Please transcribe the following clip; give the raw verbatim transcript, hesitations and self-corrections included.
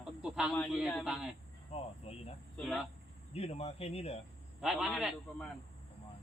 ตัวทางสวยไงตัวทางไง ก็สวยอยู่นะ สวยเหรอ ยื่นออกมาแค่นี้เลยเหรอ ได้มานี่แหละ ดูประมาณ ประมาณ